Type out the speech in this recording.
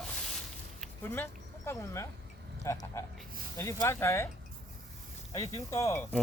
คุณไหมก็คุณไหม อันนี้ฟ้าใส อันนี้สิงโต